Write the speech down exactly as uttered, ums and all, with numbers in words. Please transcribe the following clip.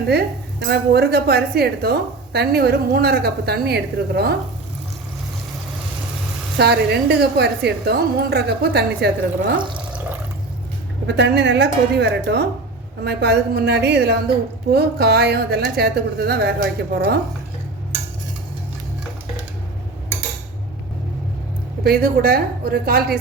வந்து நம்ம இப்போ ஒரு கப்பு அரிசி எடுத்தோம். தண்ணி ஒரு மூணரை கப்பு தண்ணி எடுத்துருக்குறோம். சாரி, ரெண்டு கப்பு அரிசி எடுத்தோம், மூன்றரை கப்பு தண்ணி சேர்த்துருக்குறோம். இப்போ தண்ணி நல்லா கொதி வரட்டும். நம்ம இப்போ அதுக்கு முன்னாடி இதில் வந்து உப்பு, காயம் இதெல்லாம் சேர்த்து கொடுத்து தான் வேக வைக்க போகிறோம். இப்போ இது கூட ஒரு கால் டீ.